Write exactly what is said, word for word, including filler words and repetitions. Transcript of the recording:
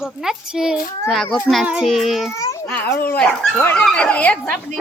ગોપનાથ છે. જો આ ગોપનાથ છે. હા, હળવું. એક.